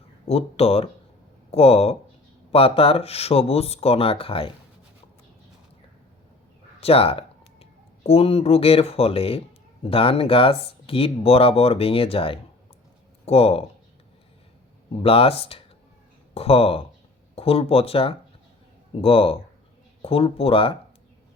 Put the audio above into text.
উত্তর ক, পাতার সবুজ কণা খায়। 4, কোন রোগের ফলে ধান গাছ গিঁট বরাবর ভেঙে যায়? ক, ব্লাস্ট, খ, খোলপচা, গ, খোলপোড়া।